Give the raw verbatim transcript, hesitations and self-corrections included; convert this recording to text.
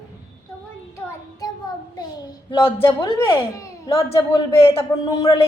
তোমার দরজা বলবে। লজ্জা বলবে, লজ্জা বলবে, তারপর নোংরা।